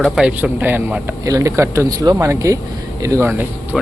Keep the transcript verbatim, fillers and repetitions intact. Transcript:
కూడా పైప్స్ ఉంటాయి అన్నమాట. ఇలాంటి కర్టన్స్లో మనకి ఇదిగోండి.